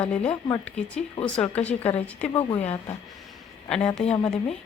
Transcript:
आलेल्या मटकीची उसळ कशी करायची ते बघूया आता. आणि आता यामध्ये मी